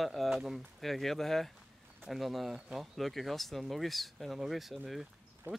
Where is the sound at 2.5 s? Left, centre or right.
Centre.